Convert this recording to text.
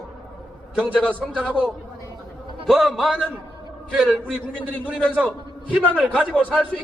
경제가 성장하고 더 많은 기회를 우리 국민들이 누리면서 희망을 가지고 살 수.